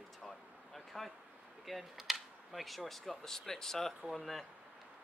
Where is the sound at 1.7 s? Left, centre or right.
Centre.